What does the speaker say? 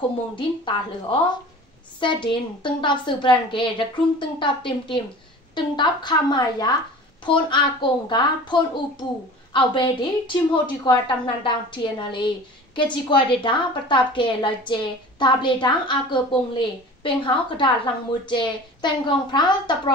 ခုမုန်ဒင်တာလေအော။ စက်ဒင် တင်တပ်စုပရန်ကဲ ရခရုံတင်တပ်တင်တင် တင်တပ်ခမရ ဖုန်အာကုံက ဖုန်ဥပူ အောက်ဘဲဒီ ထိမ်ဟိုတီကွာတမ်နန်ဒန်း TNLA ကဲကြီးကွာဒေတာ ပတပ်ကဲလိုက်ကျဲ ဒါပလေဒန်းအာကပုံလေ ပင်ဟောက်ကဒါလန်မူကျဲ တန်ကောင်ဖရာတပ